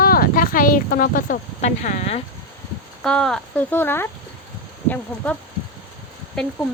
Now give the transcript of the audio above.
ถ้าใครกำลังประสบปัญหา ก็สู้ๆนะ อย่างผมก็ เป็นกลุ่ม